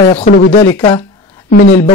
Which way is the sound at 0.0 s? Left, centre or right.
Left.